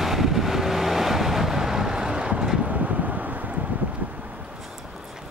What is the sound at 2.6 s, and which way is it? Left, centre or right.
Wind, right.